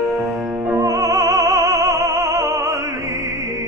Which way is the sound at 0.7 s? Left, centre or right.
Right.